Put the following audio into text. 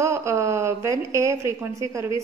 When a frequency curve is